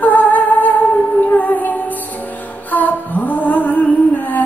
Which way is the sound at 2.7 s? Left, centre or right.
Left.